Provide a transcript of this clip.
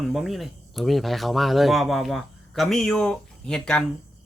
บ่มีเลย บ่มีไผเข้ามาเลย บ่ก็มีอยู่เหตุการณ์